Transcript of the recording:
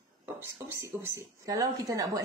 Oops, oopsie, oopsie. Kalau kita nak buat